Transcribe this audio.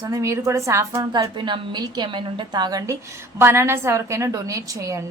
మీరు కూడా సాఫ్రాన్ కలిపిన మిల్క్ ఏమైనా ఉంటే తాగండి. బనానాస్ ఎవరికైనా డొనేట్ చేయండి.